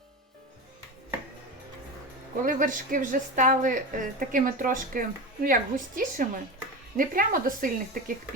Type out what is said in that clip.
Коли вершки вже стали такими трошки, ну як густішими, не прямо до сильних таких.